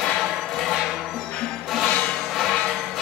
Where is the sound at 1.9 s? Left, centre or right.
Centre.